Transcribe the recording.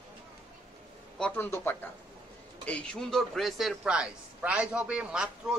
Cotton dupatta. এই সুন্দর ড্রেসের প্রাইস হবে মাত্র